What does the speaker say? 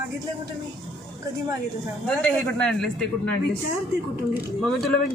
मागितलं कुठे मी? कधी मागितलं सांग. ते हे कुठून आणलेस, ते कुठून आणलेस? विचार, ते कुठून घेतले? मग मी तुला.